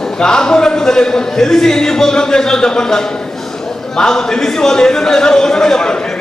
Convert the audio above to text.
Corporate తెలియకుండా తెలిసి ఎన్ని ప్రోగ్రామ్ చేశారో చెప్పండి సార్. మాకు తెలిసి వాళ్ళు ఏమేమి చేశారో ఒకటే చెప్పండి.